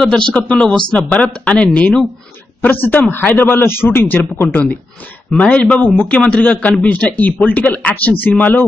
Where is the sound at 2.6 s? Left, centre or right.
Left.